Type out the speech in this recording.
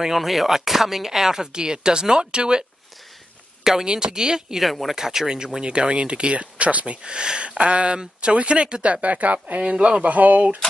On here are coming out of gear. Does not do it going into gear. You don't want to cut your engine when you're going into gear, trust me. So we connected that back up, and lo and behold,